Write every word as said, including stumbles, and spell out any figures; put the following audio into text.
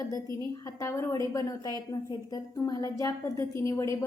पद्धतीने हातावर वडे बनवता येत नसेल तर तुम्हाला ज्या पद्धतीने वडे.